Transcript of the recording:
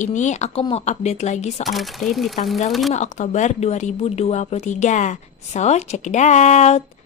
Ini aku mau update lagi soal print di tanggal 5 Oktober 2023. So, check it out.